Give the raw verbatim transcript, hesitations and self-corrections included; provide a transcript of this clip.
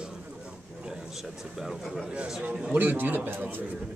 Um, yeah, you just have to battle through it, I guess. What do you do to battle through your